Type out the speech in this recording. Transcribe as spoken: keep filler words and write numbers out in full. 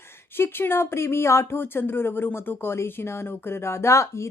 ಶಿಕ್ಷಣ ಪ್ರೇಮಿ ಆಟೋ ಚಂದ್ರುರವರು ಮತ್ತು ಕಾಲೇಜಿನ ನೌಕರರಾದ.